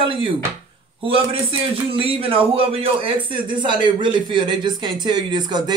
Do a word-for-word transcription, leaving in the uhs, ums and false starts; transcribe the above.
Telling you, whoever this is you leaving or whoever your ex is, this is how they really feel. They just can't tell you this because they